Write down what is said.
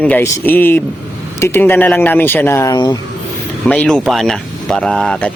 Guys, ititinda na lang namin siya ng may lupa na para kahit